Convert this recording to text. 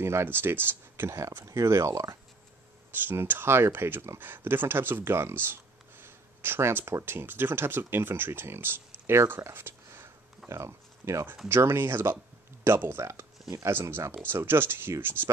The United States can have. And here they all are. Just an entire page of them. The different types of guns, transport teams, different types of infantry teams, aircraft. You know, Germany has about double that, as an example. So just huge.